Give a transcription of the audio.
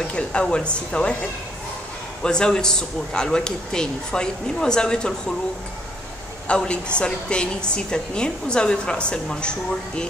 الأول سيتا 1، وزاوية السقوط على الوجه الثاني phi 2، وزاوية الخروج أو الانكسار الثاني سيتا 2، وزاوية رأس المنشور إيه؟